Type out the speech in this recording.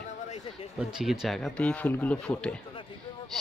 বা যে জায়গাতে এই ফুলগুলো ফোটে।